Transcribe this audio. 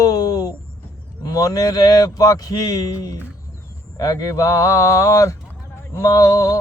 মনে রে পাখি একবার মাও।